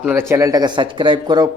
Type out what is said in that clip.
আপনারা চ্যানেলটাকে সাবস্ক্রাইব করো।